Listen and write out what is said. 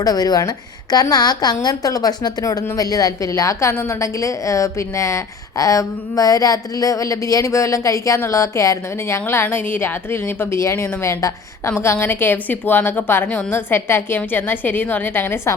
വരുവാണ്. കാരണം ആൾക്ക് അങ്ങനത്തുള്ള ഭക്ഷണത്തിനോടൊന്നും വലിയ താല്പര്യമില്ല. ആൾക്കാണെന്നുണ്ടെങ്കിൽ പിന്നെ രാത്രിയിൽ വല്ല ബിരിയാണി പോയി വല്ലതും കഴിക്കാമെന്നുള്ളതൊക്കെ ആയിരുന്നു. പിന്നെ ഞങ്ങളാണ് ഇനി രാത്രിയിൽ ഇനിയിപ്പം ബിരിയാണിയൊന്നും വേണ്ട, നമുക്ക് അങ്ങനെ KFC പോകാമെന്നൊക്കെ പറഞ്ഞ് ഒന്ന് സെറ്റാക്കി വെച്ച് എന്നാൽ ശരിയെന്ന് പറഞ്ഞിട്ട് അങ്ങനെ.